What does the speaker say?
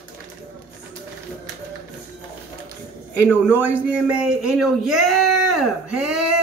Ain't no noise being made. Ain't no, yeah, hey.